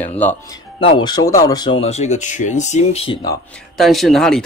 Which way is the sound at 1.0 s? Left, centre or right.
Centre.